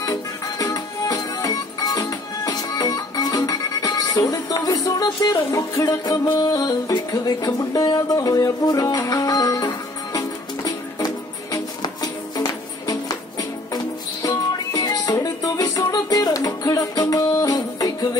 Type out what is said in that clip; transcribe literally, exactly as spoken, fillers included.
सोने तो भी सोना तेरा मुखड़ा कमाल, वेख वेख मुंडियां दा होया बुरा हाल। सोने तो भी सोना तेरा मुखड़ा कमाल, वेख।